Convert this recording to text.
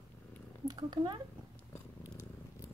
Coconut.